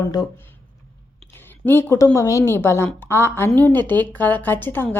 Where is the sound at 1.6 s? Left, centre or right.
Left.